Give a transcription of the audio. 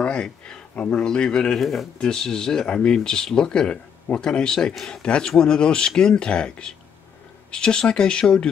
Right, I'm going to leave it at here. This is it. I mean, just look at it. What can I say? That's one of those skin tags. It's just like I showed you.